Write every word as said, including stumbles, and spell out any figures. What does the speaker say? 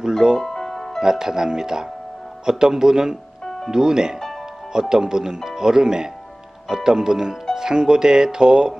얼굴로 나타납니다. 어떤 분은 눈에, 어떤 분은 얼음에, 어떤 분은 상고대에 더.